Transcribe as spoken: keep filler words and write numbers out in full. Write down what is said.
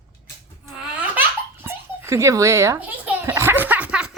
그게 뭐예요?